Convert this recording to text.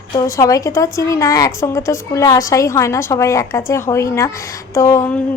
তো সবাইকে তো আর চিনি না, একসঙ্গে তো স্কুলে আসাই হয় না, সবাই এক কাছে হই না। তো।